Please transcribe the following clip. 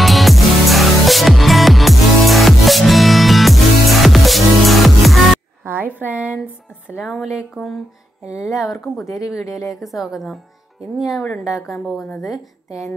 Hi friends, അസ്സലാമു അലൈക്കും. എല്ലാവർക്കും പുതിയൊരു വീഡിയോയിലേക്ക് സ്വാഗതം. ഇന്ന് ഞാൻ ഇവിടെ ഉണ്ടാക്കാൻ പോകുന്നത് തേൻ